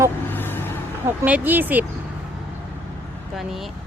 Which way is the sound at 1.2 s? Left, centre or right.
Centre.